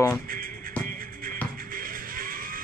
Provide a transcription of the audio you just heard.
Phone.